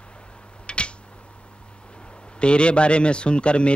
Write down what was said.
तेरे बारे में सुनकर मेरी।